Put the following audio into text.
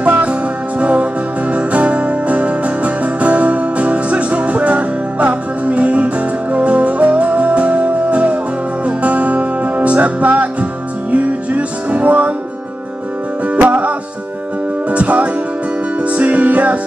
Backwards walk, 'cause there's nowhere left for me to go except back to you just one last time. Say yes.